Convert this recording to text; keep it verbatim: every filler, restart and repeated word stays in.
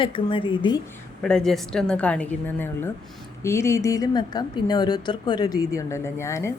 വെക്കുന്ന രീതി ഇവിടെ ജസ്റ്റ് ഒന്ന് കാണിക്കുന്നതേ ഉള്ളൂ. ഈ രീതിയിലും വെക്കാം. പിന്നെ ഓരോരുത്തർക്കും ഓരോ രീതി ഉണ്ടല്ലോ. ഞാൻ.